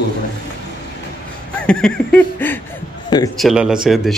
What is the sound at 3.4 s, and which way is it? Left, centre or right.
Speech, centre.